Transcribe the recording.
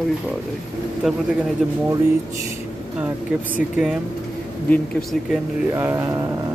সবই পাওয়া যায়। তারপর দেখেন এই যে মরিচ, capsicum, green capsicum.